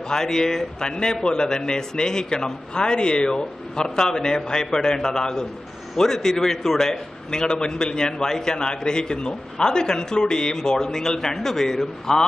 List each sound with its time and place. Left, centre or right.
0.1 s a man's voice: centre